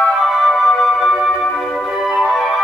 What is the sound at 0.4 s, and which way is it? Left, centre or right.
Music, centre.